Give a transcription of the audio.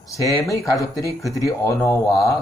셈의 가족들이 그들이 언어와